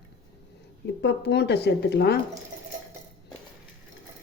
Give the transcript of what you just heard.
இப்போ பூண்டை சேர்த்துக்கலாம்.